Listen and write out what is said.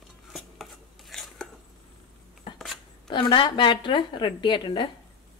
അപ്പോൾ നമ്മുടെ batter ready ആയിട്ടുണ്ട്.